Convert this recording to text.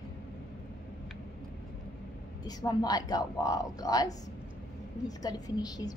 This one might go a while, guys. He's got to finish his